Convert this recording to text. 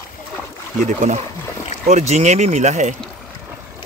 ये देखो ना, और झींगे भी मिला है।